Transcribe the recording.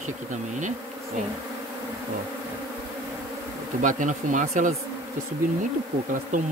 Aqui também, né? Sim. Ó, ó. Eu tô batendo a fumaça, elas estão subindo muito pouco. Elas estão.